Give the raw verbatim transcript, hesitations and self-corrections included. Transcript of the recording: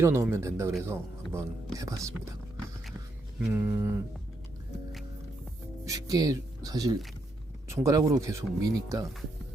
밀어 넣으면 된다 그래서 한번 해봤습니다. 음, 쉽게 사실 손가락으로 계속 미니까.